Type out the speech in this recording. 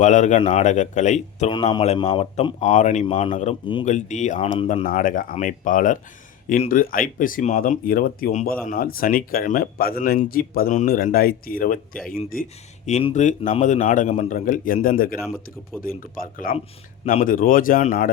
வளர்க நாடகக்கலை. திருவண்ணாமலை மாவட்டம் ஆரணி மாநகரம் உங்கள் டி ஆனந்தன் நாடக அமைப்பாளர். இன்று ஐப்பசி மாதம் 29ஆம் நாள் சனிக்கிழமை 15/11/2025. இன்று நமது நாடக மன்றங்கள் எந்தெந்த கிராமத்துக்கு போகுது என்று பார்க்கலாம். நமது ரோஜா நாடக.